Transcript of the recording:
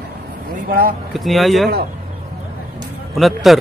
कितनी आई है? 69।